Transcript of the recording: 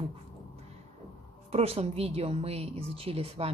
Букв. В прошлом видео мы изучили с вами.